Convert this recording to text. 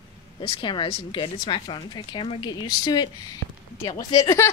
This camera isn't good. It's my phone camera. Get used to it. Deal with it.